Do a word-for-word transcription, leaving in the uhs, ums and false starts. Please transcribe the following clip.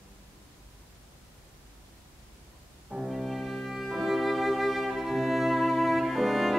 (no speech)